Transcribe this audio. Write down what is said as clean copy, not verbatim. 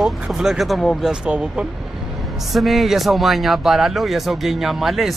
ክፍለ ከተማውን ቢያስተዋውቁን። ስሜ የሰው ማኛ እባላለሁ። የሰው ጌኛም አለ።